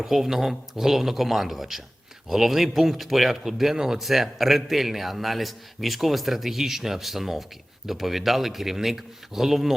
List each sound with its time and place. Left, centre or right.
0.0 s speech: centre